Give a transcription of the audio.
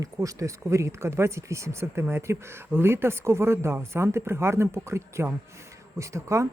Коштує сковорідка 28 см, лита сковорода з антипригарним покриттям. Ось така.